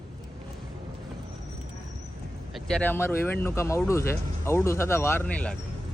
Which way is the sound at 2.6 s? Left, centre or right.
Centre.